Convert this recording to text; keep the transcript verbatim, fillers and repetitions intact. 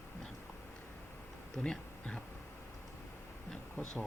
นะครับ ตัวเนี้ยนะครับ ข้อ